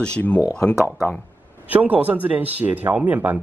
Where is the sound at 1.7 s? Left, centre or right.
Centre.